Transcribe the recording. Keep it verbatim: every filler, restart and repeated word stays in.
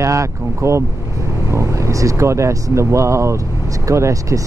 Kayak, und komm. Oh, this is Goddess in the world. It's Goddess.